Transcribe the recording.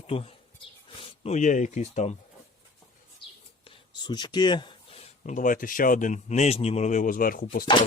Ну, є якісь там сучки. Ну, давайте ще один нижній, можливо, зверху поставимо.